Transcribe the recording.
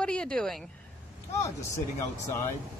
What are you doing? Oh, just sitting outside.